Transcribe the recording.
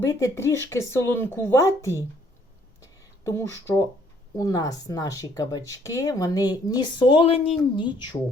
Робити трішки солонкуваті, тому що у нас наші кабачки, вони ні солені, нічого.